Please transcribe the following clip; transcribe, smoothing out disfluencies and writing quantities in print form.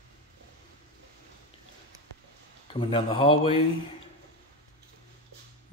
Coming down the hallway.